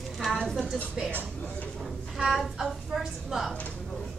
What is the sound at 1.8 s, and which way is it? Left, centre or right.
A woman's voice, centre.